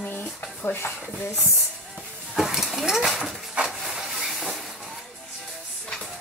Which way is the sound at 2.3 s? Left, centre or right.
Centre.